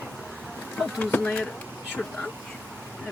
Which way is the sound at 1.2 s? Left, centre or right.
Centre.